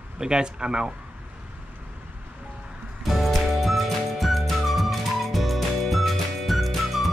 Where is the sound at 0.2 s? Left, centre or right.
Right.